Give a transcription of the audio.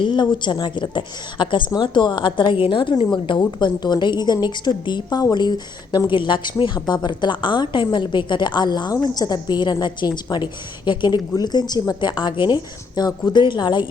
ಎಲ್ಲವೂ ಚೆನ್ನಾಗಿರುತ್ತೆ. ಅಕಸ್ಮಾತ್ ಆ ಥರ ಏನಾದರೂ ನಿಮಗೆ ಡೌಟ್ ಬಂತು ಅಂದರೆ, ಈಗ ನೆಕ್ಸ್ಟು ದೀಪಾವಳಿ ನಮಗೆ ಲಕ್ಷ್ಮೀ ಹಬ್ಬ ಬರುತ್ತಲ್ಲ, ಆ ಟೈಮಲ್ಲಿ ಬೇಕಾದರೆ ಆ ಲಾವಂಚದ ಬೇರನ್ನು ಚೇಂಜ್ ಮಾಡಿ. ಯಾಕೆಂದರೆ ಗುಲ್ಗಂಜಿ ಮತ್ತು ಹಾಗೇನೆ ಕುದುರೆ ಲಾಳ.